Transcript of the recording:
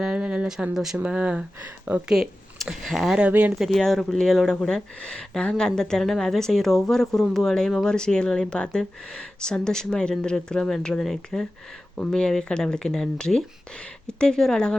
நல்ல சந்தோஷமாக ஓகே, யாரவே எனக்கு தெரியாத ஒரு பிள்ளைகளோட கூட நாங்கள் அந்த தருணம் அவை செய்கிற ஒவ்வொரு குறும்புகளையும் ஒவ்வொரு செயல்களையும் பார்த்து சந்தோஷமாக இருந்திருக்கிறோம் என்றது எனக்கு உண்மையாகவே கடவுளுக்கு நன்றி. இத்தகைய ஒரு அழகான.